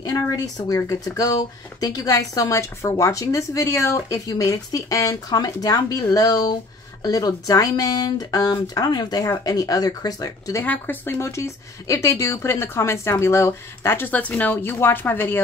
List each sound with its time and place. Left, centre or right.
0.0 s speech: left
4.3 s speech: left
10.6 s speech: left
11.1 s speech: left
14.1 s speech: left
14.5 s speech: left